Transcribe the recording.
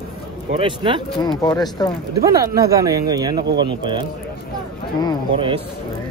4S na? 4S to. Di ba nagana yan ganyan? Nakuha mo pa yan? 4S?